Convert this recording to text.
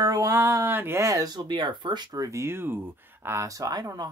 One. Yeah, this will be our first review. So I don't know.